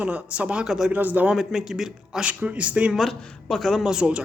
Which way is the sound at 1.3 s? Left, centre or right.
Centre.